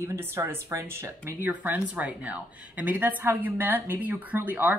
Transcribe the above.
Even to start as friendship. Maybe you're friends right now, and maybe that's how you met. Maybe you currently are.